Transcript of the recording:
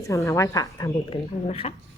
จะมาไหว้พระทำบุญกันบ้างนะคะ